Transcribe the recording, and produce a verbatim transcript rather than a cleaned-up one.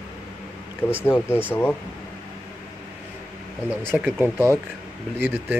كبسناهم اثنين سوا. هلا بنسكر contact بالايد الثانية.